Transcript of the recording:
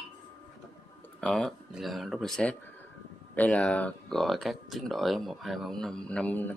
Đó, đây là nút reset. Đây là gọi các chiến đội 1 2 3 4 5 5.